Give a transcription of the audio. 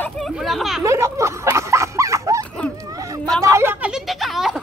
Wala pa. Lunok mo. Madaya ka, hindi ka.